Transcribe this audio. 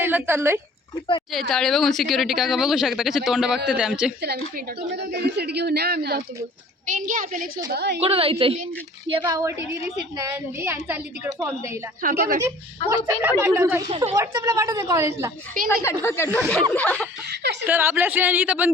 चाललोय. चाळे बघून सिक्युरिटी काका बघू शकता कसे तोंड बघते ते आमचे. तुम्ही दोघे रिसीट घेऊन या, आम्ही जातो. पेन घ्या आपल्याला एक सोबत. कुठं जायचंय? हे बावटीने रिसीट नाही आणली आणि चालली तिकडे फॉर्म द्यायला. व्हॉट्सअपला पाठवते कॉलेजला. तर आपल्या स्नेहाने इथं पण.